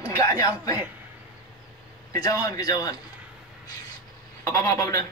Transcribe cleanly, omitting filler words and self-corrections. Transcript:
Nggak nyampe. Kejauhan, kejauhan. Apa-apa udah.